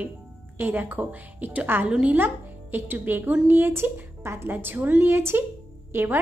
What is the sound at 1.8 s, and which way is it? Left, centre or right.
A woman's voice, centre.